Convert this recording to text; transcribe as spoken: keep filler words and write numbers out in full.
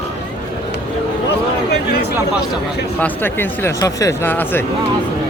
কিনেছিলাম পাঁচটা ভাই। পাঁচটা কিনছিলেন, সব শেষ না আছে?